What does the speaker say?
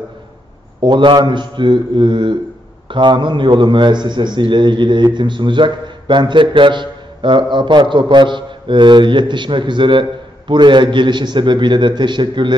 Olağanüstü Kanun Yolu Müessesesi ile ilgili eğitim sunacak. Ben tekrar apar topar yetişmek üzere buraya gelişi sebebiyle de teşekkürler.